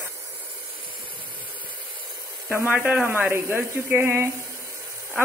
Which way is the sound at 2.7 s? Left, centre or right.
Right.